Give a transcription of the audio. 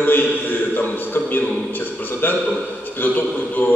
Там, з Кабміном чи з президентом з підготовкою до.